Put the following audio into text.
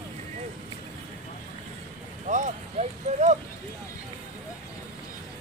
हाँ, right.